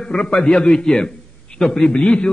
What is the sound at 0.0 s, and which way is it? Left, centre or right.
A man's voice, centre.